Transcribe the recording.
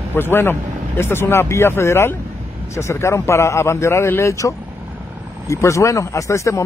Pues bueno, esta es una vía federal, se acercaron para abanderar el hecho y pues bueno, hasta este momento.